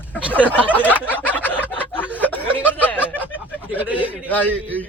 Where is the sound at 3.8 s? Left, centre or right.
Centre.